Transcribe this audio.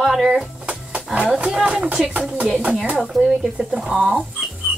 Water. Let's see how many chicks we can get in here. Hopefully we can fit them all.